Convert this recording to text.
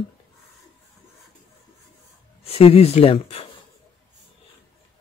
Series lamp.